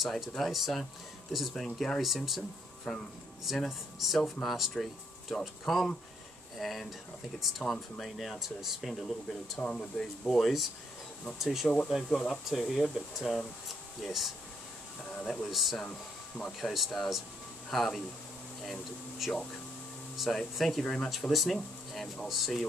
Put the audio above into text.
Say today. So this has been Gary Simpson from zenithselfmastery.com, and I think it's time for me now to spend a little bit of time with these boys. Not too sure what they've got up to here, but yes, that was my co-stars Harvey and Jock. So thank you very much for listening, and I'll see you.